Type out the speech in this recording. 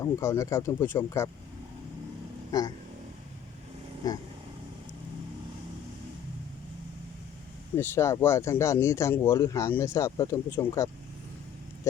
ของเขานะครับท่านผู้ชมครับ ไม่ทราบว่าทางด้านนี้ทางหัวหรือหางไม่ทราบครับท่านผู้ชมครับ